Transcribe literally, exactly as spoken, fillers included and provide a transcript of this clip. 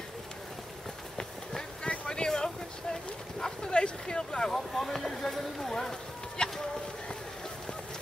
Even kijken wanneer we ook kunnen steken. Achter deze geel-blauwe. Mannen, jullie zijn er niet moe, hè? Ja.